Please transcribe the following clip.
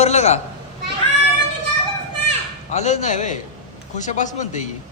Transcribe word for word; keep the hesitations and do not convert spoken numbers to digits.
भरलं का? आलंच नाही वे. खुशाबास म्हणते की.